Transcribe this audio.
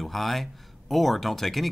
High, or don't take any.